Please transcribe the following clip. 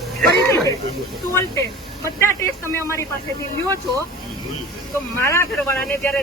ફરીથી test, toll test, બધા test તમે અમારી પાસેથી લ્યો છો, તો મારા ઘરવાળાને જ્યારે